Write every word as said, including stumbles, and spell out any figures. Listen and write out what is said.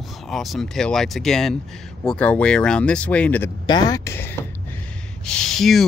Awesome taillights again. Work our way around this way into the back. Huge.